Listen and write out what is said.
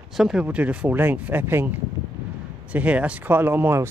Some people do the full length, Epping to here. That's quite a lot of miles.